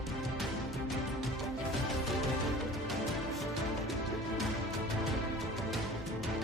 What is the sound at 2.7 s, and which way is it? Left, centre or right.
Music, centre.